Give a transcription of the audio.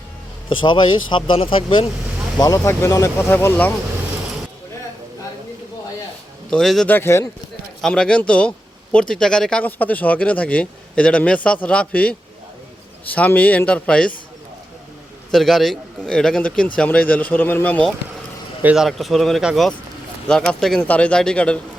তো সবাই সাবধানে থাকবেন, ভালো থাকবেন। অনেক কথাই বললাম। তো এই যে দেখেন, আমরা কিন্তু প্রত্যেকটা গাড়ি কাগজপাতি সহ কিনে থাকি। এই যে এটা মেসার্স রাফি স্বামী এন্টারপ্রাইজ এর গাড়ি, এটা কিন্তু কিনছি আমরা। এই যে শোরুমের মেমো, এই যে আরেকটা শোরুমের কাগজ, যার কাছ থেকে কিনছি তার এই যে আইডি কার্ডের।